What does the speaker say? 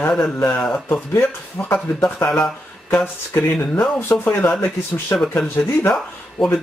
هذا التطبيق فقط بالضغط على Cast Screen Now، سوف يظهر لك اسم الشبكة الجديدة.